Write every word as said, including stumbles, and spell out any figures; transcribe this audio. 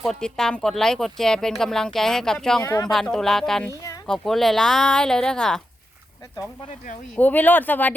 กดติดตามกดไลค์กดแชร์เป็นกำลังใจให้กับช่องคมพันตุลากัน ขอบคุณหลายๆเลยด้วยค่ะ ได้ตองบ่ได้ไปเอาอีก ครูวิโรธสวัสดี